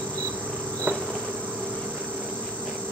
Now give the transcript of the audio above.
(no speech)